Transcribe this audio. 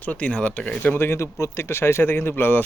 3000 টাকা। এটার মধ্যে কিন্তু প্রত্যেকটা শাড়ির সাথে কিন্তু ব্লাউজ।